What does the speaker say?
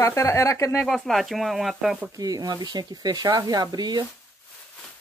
Era aquele negócio lá, tinha uma tampa aqui, uma bichinha que fechava e abria.